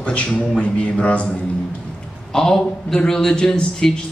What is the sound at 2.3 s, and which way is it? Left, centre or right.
A man's voice, centre.